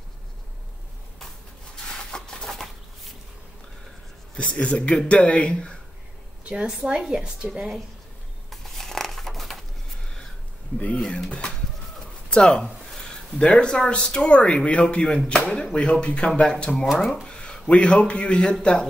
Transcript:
This is a good day. Just like yesterday. The end. So, there's our story. We hope you enjoyed it. We hope you come back tomorrow. We hope you hit that